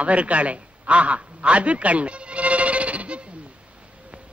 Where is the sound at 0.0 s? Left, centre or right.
Right.